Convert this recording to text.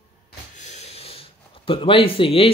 But the main thing